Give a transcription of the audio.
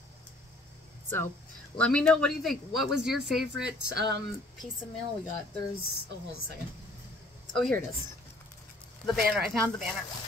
So let me know, what do you think? What was your favorite piece of mail we got? There's, oh, hold a second. Oh, here it is. The banner. I found the banner.